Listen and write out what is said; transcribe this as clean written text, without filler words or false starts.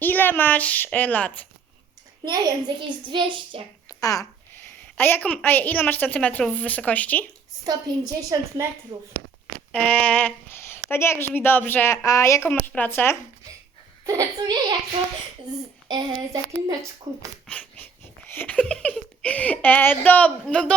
Ile masz lat? Nie wiem, z jakieś 200. A ile masz centymetrów wysokości? 150 metrów. To nie brzmi dobrze. A jaką masz pracę? Pracuję jako zaklinacz kup. No.